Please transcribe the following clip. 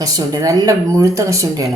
കശുവണ്ടി, നല്ല മുഴുത്ത കശുവണ്ടിയാണ്.